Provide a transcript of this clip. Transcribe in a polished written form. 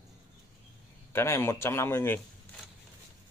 Cái này 150.000.